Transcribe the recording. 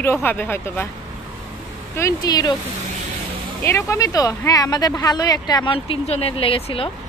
Euro হবে হয়তো বা, 20 ইউরো এরকমই তো। হ্যাঁ, আমাদের ভালোই একটা অ্যামাউন্ট তিনজনের লেগেছিল।